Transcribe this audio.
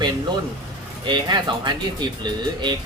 เป็นรุ่น A5 2020 หรือ A